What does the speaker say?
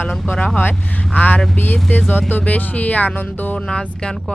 পালন করা হয়। আর বিয়েতে যত বেশি আনন্দ নাচ গান।